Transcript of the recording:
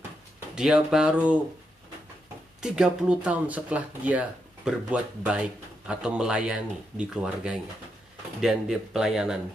Dia baru 30 tahun setelah dia berbuat baik atau melayani di keluarganya. Dan dia pelayanan.